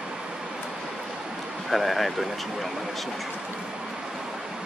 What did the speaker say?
看来他也对那些鸟蛮有兴趣。